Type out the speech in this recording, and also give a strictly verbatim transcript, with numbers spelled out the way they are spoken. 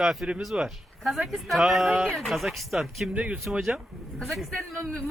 Misafirimiz var. Ta Kazakistan'dan geldik. Kazakistan. Kimdi Gülsüm Hocam? Kazakistan.